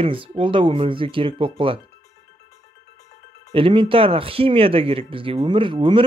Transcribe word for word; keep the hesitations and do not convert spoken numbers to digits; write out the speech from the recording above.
Ол да өміріңізге керек болып қалады. Элементарно химия да керек бізге. Өмір өмір.